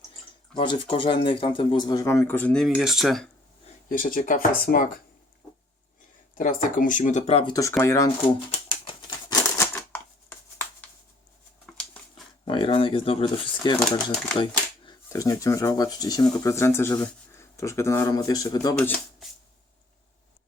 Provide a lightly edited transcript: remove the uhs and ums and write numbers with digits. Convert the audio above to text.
warzyw korzennych. Tamten był z warzywami korzennymi. Jeszcze ciekawszy smak. Teraz tylko musimy doprawić troszkę majeranku. Majeranek jest dobry do wszystkiego, także tutaj też nie będziemy żałować. Przyciśniemy go przez ręce, żeby troszkę ten aromat jeszcze wydobyć.